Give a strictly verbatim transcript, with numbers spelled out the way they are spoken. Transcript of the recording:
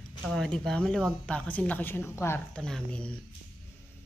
Oh, di ba? Maluwag pa kasi laki siya ng kwarto namin.